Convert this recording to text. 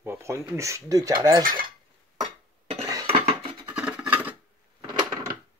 On va prendre une chute de carrelage.